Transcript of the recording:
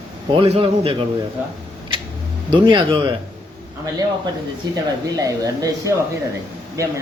Police વાળા શું દેખાડવું યાર? દુનિયા જોવે. અમે લેવા પડે સીતાભાઈ બિલ આવ્યું અને બે સેવા કર્યા રાખી 2 મહિના.